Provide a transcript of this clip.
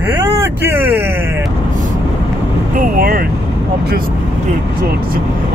Again. Don't worry, I'm just.